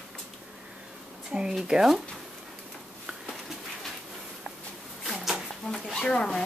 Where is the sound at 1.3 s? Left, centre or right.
Centre.